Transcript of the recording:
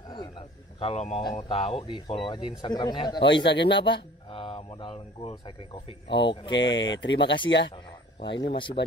Nah, kalau mau tahu di follow aja Instagramnya. Oh, Instagramnya apa? Modal Dengkul Cycling Coffee. Oke, terima kasih ya. Sama-sama. Wah, ini masih banyak.